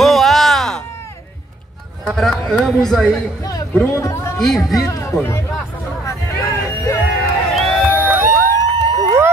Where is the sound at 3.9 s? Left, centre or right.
Left.